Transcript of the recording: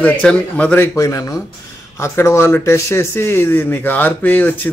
మదురైకి పోయినాను. అక్కడ వాళ్ళు టెస్ట్ చేసి ఇది నీకు ఆర్పిఐ వచ్చింది.